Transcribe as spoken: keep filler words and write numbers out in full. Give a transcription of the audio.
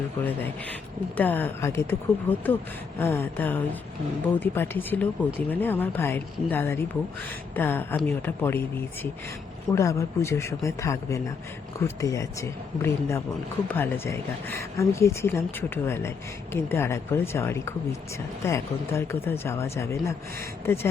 করে দেয়। তা আগে তো খুব হতো। তা ওই বৌদি পাঠিয়েছিল, বৌদি মানে আমার ভাইয়ের দাদারই বউ, তা আমি ওটা পরিয়ে দিয়েছি। ওরা আবার পুজোর সময় থাকবে না, ঘুরতে যাচ্ছে বৃন্দাবন, খুব ভালো জায়গা। আমি গিয়েছিলাম ছোটোবেলায়, কিন্তু আর একবারও যাওয়ারই খুব ইচ্ছা। তা এখন তো আর কোথাও যাওয়া যাবে না। তা।